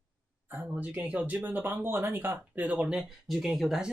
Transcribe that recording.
受験票、自分の番号が何かというところね、受験票大事。